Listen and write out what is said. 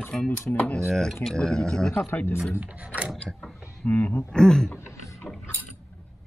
I'm loosening this. I can't look at you. Look how tight this is. Okay. Mm-hmm.